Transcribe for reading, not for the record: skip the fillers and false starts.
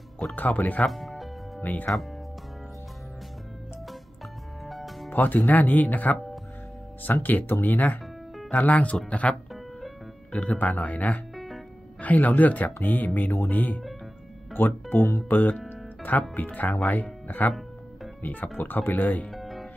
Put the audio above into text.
กดเข้าไปเลยครับ นี่ครับ พอถึงหน้านี้นะครับ สังเกตตรงนี้นะ ด้านล่างสุดนะครับ เลื่อนขึ้นมาหน่อยนะ ให้เราเลือกแท็บนี้เมนูนี้ กดปุ่มเปิดทับปิดค้างไว้นะครับ นี่ครับกดเข้าไปเลย